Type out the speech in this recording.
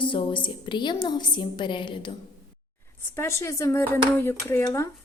Соусі. Приємного всім перегляду! Спершу я замариную крила.